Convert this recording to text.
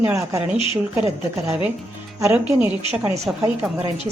नळ आकारणी शुल्क रद्द करावे, आरोग्य निरीक्षक आणि सफाई कामगारांची.